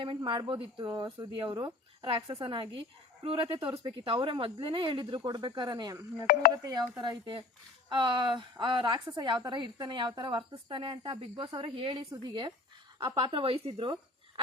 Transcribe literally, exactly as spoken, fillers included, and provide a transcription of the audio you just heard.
ಮಾಡ್ಬೋದಿತ್ತು ಸುದಿ ಅವರು. ರಾಕ್ಷಸನಾಗಿ ಕ್ರೂರತೆ ತೋರಿಸ್ಬೇಕಿತ್ತು. ಅವರೇ ಮೊದಲೇ ಹೇಳಿದ್ರು ಕೊಡ್ಬೇಕಾರನೆ, ಕ್ರೂರತೆ ಯಾವ ಥರ ಐತೆ, ಆ, ಆ ರಾಕ್ಷಸ ಯಾವ ಥರ ಇರ್ತಾನೆ, ಯಾವ ಥರ ವರ್ತಿಸ್ತಾನೆ ಅಂತ ಬಿಗ್ ಬಾಸ್ ಅವರೇ ಹೇಳಿ ಸುದಿಗೆ ಆ ಪಾತ್ರ ವಹಿಸಿದ್ರು.